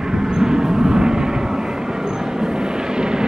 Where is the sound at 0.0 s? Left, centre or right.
Centre.